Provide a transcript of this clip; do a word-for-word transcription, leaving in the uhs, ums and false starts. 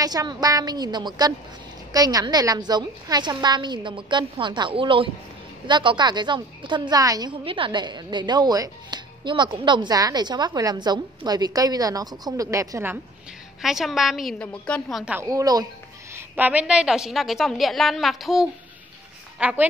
Hai trăm ba mươi nghìn đồng một cân. Cây ngắn để làm giống, hai trăm ba mươi nghìn đồng một cân, hoàng thảo u lồi. Ra có cả cái dòng thân dài nhưng không biết là để để đâu ấy. Nhưng mà cũng đồng giá để cho bác về làm giống, bởi vì cây bây giờ nó không, không được đẹp cho lắm. hai trăm ba mươi nghìn đồng một cân hoàng thảo u lồi. Và bên đây đó chính là cái dòng địa lan mạc thu. À quên.